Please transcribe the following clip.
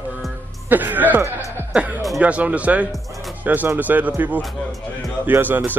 You got something to say? You got something to say to the people? You got something to say?